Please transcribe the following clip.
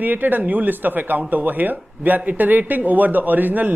Created a new list of account over here. We are iterating over the original